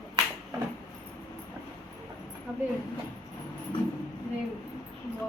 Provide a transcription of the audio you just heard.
அப்படியே.